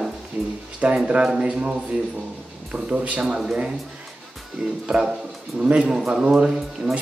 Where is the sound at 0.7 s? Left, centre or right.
Right.